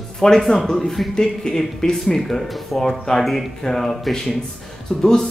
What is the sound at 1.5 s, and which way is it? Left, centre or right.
Speech, left.